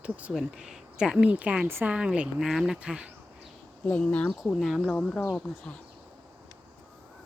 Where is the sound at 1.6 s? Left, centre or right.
Right.